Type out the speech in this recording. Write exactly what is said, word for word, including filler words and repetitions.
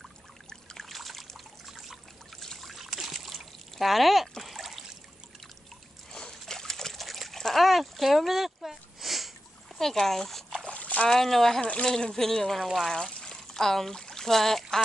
Got it? Uh-uh, stay over this way. Hey guys, I know I haven't made a video in a while, um, but I